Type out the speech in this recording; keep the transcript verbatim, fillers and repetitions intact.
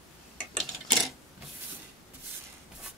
(no speech)